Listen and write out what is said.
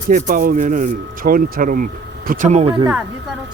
이렇게 빻으면은 전처럼 부쳐 먹어도 밀가루.